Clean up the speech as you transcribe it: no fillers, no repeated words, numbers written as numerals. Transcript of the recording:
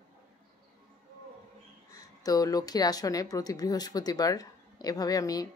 তো লক্ষ্মীর আসনে প্রতি বৃহস্পতিবার এভাবে আমি